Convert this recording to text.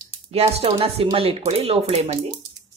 Gas ಸ್ಟವ್ನ ಸಿಮ್ಮಲ್ಲಿ ಇಟ್ಕೊಳ್ಳಿ, low ಫ್ಲೇಮಲ್ಲಿ.